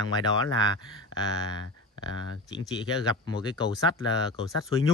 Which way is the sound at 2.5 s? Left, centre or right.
Centre.